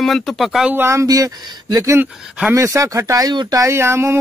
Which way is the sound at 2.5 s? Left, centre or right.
Right.